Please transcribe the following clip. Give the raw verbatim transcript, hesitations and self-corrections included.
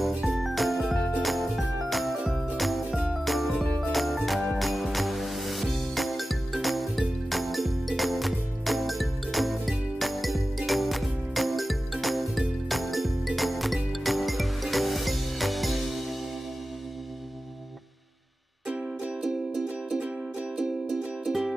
(no speech)